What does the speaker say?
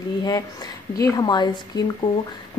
ली है। ये हमारे स्किन को।